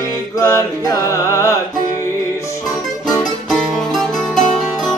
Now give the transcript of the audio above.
Την καρδιά της.